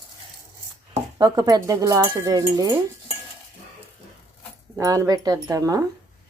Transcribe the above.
ఒక పెద్ద గ్లాసుడండి నానబెట్టేద్దామా.